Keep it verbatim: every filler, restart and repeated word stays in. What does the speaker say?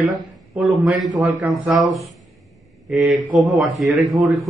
Por los méritos alcanzados eh, como bachiller en.